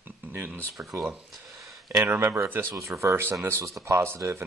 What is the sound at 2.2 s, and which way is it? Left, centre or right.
Speech, right.